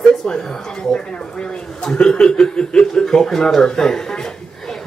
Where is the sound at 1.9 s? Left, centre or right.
Left.